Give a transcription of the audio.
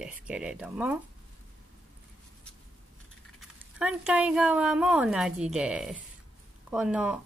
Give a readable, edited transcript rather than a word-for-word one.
ですけれども、反対側も同じです。この